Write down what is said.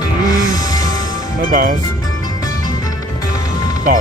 No balls.